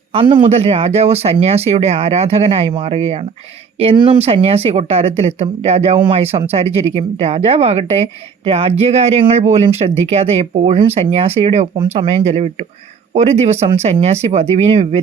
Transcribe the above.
അന്നു മുതൽ രാജാവ് സന്യാസിയുടെ ആരാധകനായി മാറുകയാണ്. എന്നും സന്യാസി കൊട്ടാരത്തിലെത്തും, രാജാവുമായി സംസാരിച്ചിരിക്കും. രാജാവാകട്ടെ രാജ്യകാര്യങ്ങൾ പോലും ശ്രദ്ധിക്കാതെ എപ്പോഴും സന്യാസിയുടെ ഒപ്പം സമയം ചെലവിട്ടു. ഒരു ദിവസം സന്യാസി പതിവിന്